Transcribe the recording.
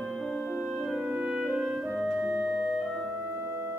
(no speech)